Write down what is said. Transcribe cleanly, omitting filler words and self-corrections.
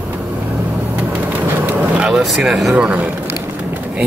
I love seeing that hood ornament. And